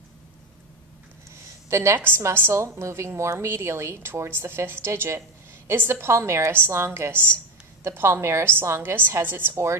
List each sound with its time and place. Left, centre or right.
1.7 s a woman's voice: right